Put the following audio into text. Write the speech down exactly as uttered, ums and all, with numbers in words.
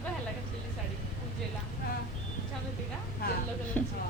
ह्याला घातलेली साडी पूजेला छान होती का? येल्लो कलरची.